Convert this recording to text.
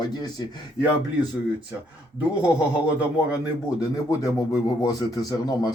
Одесі і облізуються. Другого голодомора не буде. Не будемо ми вивозити зерно.